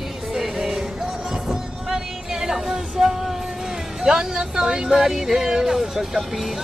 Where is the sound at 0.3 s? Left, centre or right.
Centre.